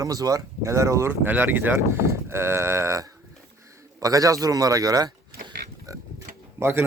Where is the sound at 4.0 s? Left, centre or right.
Right.